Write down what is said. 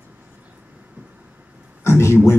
And he went.